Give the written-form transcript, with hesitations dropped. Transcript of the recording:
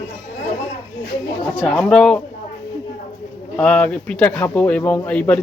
আচ্ছা, আমরাও পিঠা খাবো এবং এই বাড়ি।